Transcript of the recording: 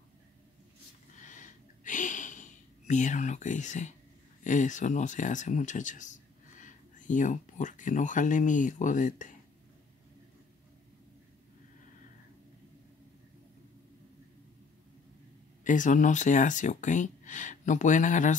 ¿Vieron lo que hice? Eso no se hace, muchachas. Yo, porque no jalé mi godete. Eso no se hace, ¿ok? No pueden agarrar.